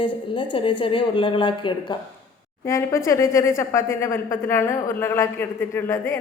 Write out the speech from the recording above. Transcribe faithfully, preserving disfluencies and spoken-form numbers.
ചെറിയ ചെറിയ ഉരുളകളാക്കി എടുക്കാം. ഞാനിപ്പോൾ ചെറിയ ചെറിയ ചപ്പാത്തീന്റെ വലുപ്പത്തിലാണ് ഉരുളകളാക്കി എടുത്തിട്ടുള്ളത്.